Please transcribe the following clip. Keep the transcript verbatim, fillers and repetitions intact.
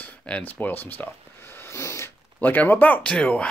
and spoil some stuff. Like I'm about to.